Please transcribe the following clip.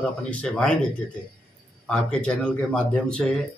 अपनी सेवाएं देते थे। आपके चैनल के माध्यम से।